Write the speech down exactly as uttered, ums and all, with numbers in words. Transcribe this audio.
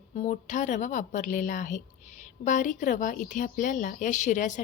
मोठा रवा वापरलेला आहे. बारीक रवा इथे आपल्याला या शिऱ्यासाठी.